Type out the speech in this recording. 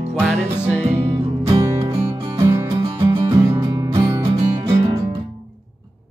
Quite insane.